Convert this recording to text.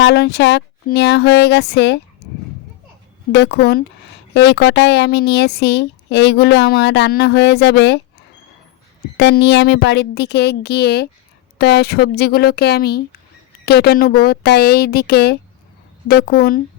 পালং শাক নেওয়া হয়ে গেছে। দেখুন, এই কটাই আমি নিয়েছি, এইগুলো আমার রান্না হয়ে যাবে। তা নিয়ে আমি বাড়ির দিকে গিয়ে তা সবজিগুলোকে আমি কেটে নেবো। তাই এই দিকে দেখুন।